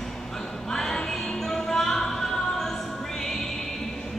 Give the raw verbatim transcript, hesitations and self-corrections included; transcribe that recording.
A clanging around on a spring.